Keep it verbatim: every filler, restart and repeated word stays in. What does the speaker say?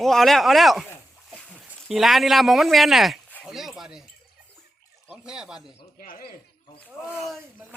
โอ้เอาแล้วเอาแล้ว นี่ลานี่ลามองมันแมนน่ะ เอาแล้วบาดนี้ ของแท้บาดนี้ ของแท้เลย เอ้ยมัน